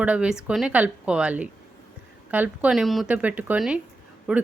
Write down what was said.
కూడా వేసుకొని కలుపుకోవాలి. కలుపుకొని మూత పెట్టుకొని.